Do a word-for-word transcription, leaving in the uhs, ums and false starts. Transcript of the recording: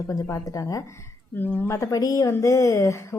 கொஞ்சம் பார்த்துட்டாங்க. மற்றபடி வந்து.